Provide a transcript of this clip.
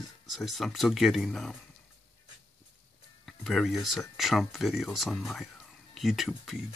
So I'm still getting various Trump videos on my YouTube feed.